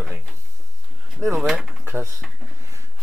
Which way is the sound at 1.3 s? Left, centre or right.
Centre.